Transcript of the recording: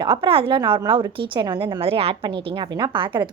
அப்புறம் அதில் நார்மலாக ஒரு கீ செயின் வந்து இந்த மாதிரி ஆட் பண்ணிட்டீங்க அப்படின்னா பார்க்குறதுக்கு.